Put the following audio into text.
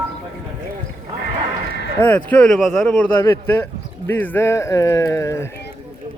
Evet, köylü pazarı burada bitti. Biz de